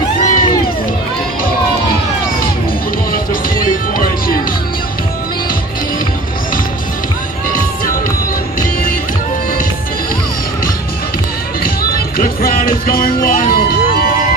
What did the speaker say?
We're going up to 44 inches. The crowd is going wild.